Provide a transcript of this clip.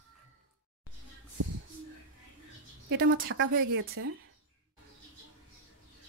এটা আমার ছাঁকা হয়ে গিয়েছে।